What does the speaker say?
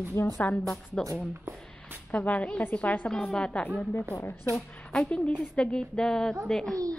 Yung sandbox doon. Kasi para sa mga bata yon before. So, I think this is the gate that they